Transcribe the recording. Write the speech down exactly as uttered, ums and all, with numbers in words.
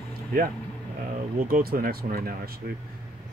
Yeah, uh, we'll go to the next one right now, actually.